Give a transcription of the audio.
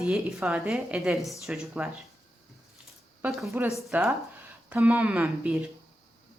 Diye ifade ederiz çocuklar. Bakın, burası da tamamen bir.